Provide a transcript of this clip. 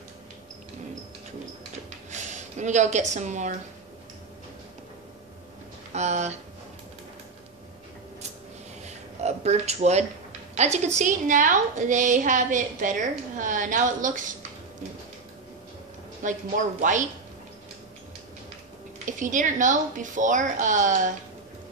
1, 2, 3. Let me go get some more birch wood. As you can see, now they have it better. Now it looks like more white. If you didn't know before,